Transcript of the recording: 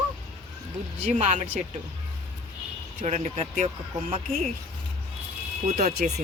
బుజ్జి మామిడి చెట్టు చూడండి, ప్రతి ఒక్క కొమ్మకి పూత వచ్చేసింది.